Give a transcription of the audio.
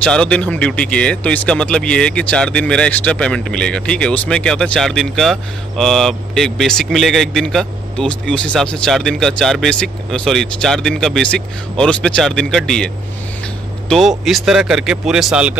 चारों दिन हम ड्यूटी किए तो इसका मतलब ये है कि 4 दिन मेरा एक्स्ट्रा पेमेंट मिलेगा, ठीक है। उसमें क्या होता है, 4 दिन का एक बेसिक मिलेगा एक दिन का, तो उस हिसाब से 4 दिन का 4 दिन का बेसिक और उस पर 4 दिन का डीए। तो इस तरह करके पूरे साल का।